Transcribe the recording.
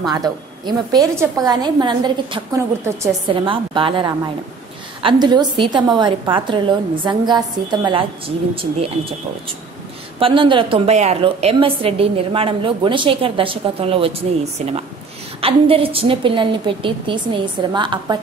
మాధవ్. ఈమె పేరు చెప్పగానే మనందరికీ తక్కువ గుర్తొచ్చే సినిమా బాలరామాయణం. అందులో సీతమ్మ వారి పాత్రలో నిజంగా సీతమ్మలా జీవించింది అని చెప్పవచ్చు. 1996లో ఎంఎస్ రెడ్డి నిర్మాణంలో గుణశేఖర్ దర్శకత్వంలో వచ్చిన ఈ సినిమా, అందరి చిన్నపిల్లల్ని పెట్టి తీసిన ఈ సినిమా అప్పట్లో